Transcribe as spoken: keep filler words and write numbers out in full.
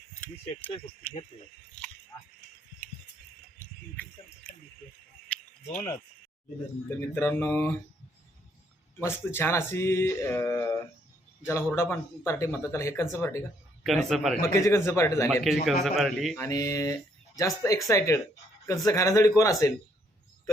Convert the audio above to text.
मी शेकतोय फक्त, घेतोय. दोनच. तर मित्रांनो, मस्त छान अशी अं, ज्याला हुरडा पण पार्टी म्हणतात त्याला हे कंस पार्टी का? कंस पार्टी. मक्याची कंस पार्टी झाली. मक्याची कंस पार्टी. आणि जास्त एक्सायटेड कंस खाण्यासाठी कोण असेल?